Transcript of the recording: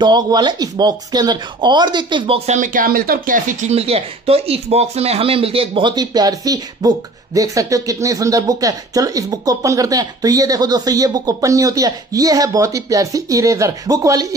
Dog वाला इस box के अंदर। और देखते हैं इस बॉक्स में हमें क्या मिलता है और कैसी चीज मिलती है। तो इस बॉक्स में हमें मिलती है एक बहुत ही प्यारी सी बुक, देख सकते हो कितनी सुंदर बुक है। चलो इस बुक को ओपन करते हैं। तो ये देखो दोस्तों, ये बुक ओपन नहीं होती है। ये है बहुत ही प्यारी सी इरेजर बुक वाली।